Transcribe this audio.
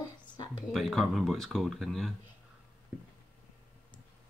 But you can't remember what it's called, can you?